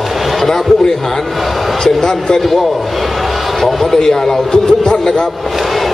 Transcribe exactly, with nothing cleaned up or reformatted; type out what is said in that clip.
คณะผู้บริหารเซ็นทรัลเฟสติวัล ของพัทยาเราทุกๆท่านนะครับ